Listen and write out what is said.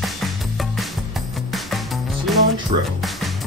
Cilantro.